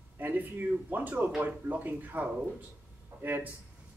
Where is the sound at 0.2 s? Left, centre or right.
Right.